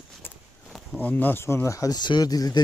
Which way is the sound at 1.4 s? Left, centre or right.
Left.